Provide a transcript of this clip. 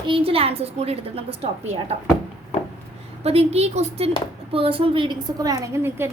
Angel answers കൂടി എടുത്തിട്ട് നമുക്ക് സ്റ്റോപ്പ് ചെയ്യാം കേട്ടോ. അപ്പോൾ നിങ്ങൾക്ക് ഈ question personal readings ഒക്കെ വേണമെങ്കിൽ നിങ്ങൾക്ക്.